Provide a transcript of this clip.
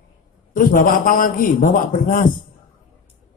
Terus bawa apa lagi? Bawa beras.